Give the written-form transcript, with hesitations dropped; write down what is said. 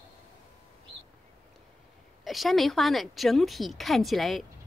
山梅花呢，整体看起来。